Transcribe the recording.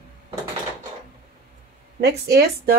Next is the